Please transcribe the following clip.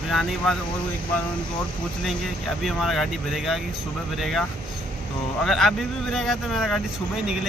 फिर आने के बाद और एक बार उनको और पूछ लेंगे कि अभी हमारा गाड़ी भरेगा कि सुबह भरेगा। तो अगर अभी भी भरेगा तो मेरा गाड़ी सुबह ही निकलेगा।